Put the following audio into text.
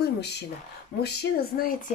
Мужчина? Мужчина, знаете,